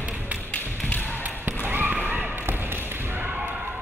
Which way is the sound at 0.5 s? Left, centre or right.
Left.